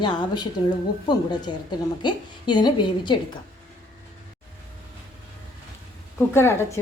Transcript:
ആവശ്യത്തിനുള്ള ഉപ്പും കൂടെ ചേർത്ത് നമുക്ക് ഇതിനെ വേവിച്ചെടുക്കാം. കുക്കർ അടച്ച്.